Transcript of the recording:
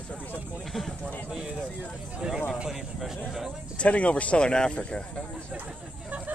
It's heading over southern Africa.